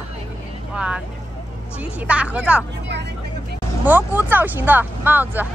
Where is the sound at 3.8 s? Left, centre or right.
Centre.